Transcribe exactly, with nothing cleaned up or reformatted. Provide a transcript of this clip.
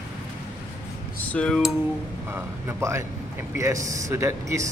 So ha, nampak kan M P S. So that is.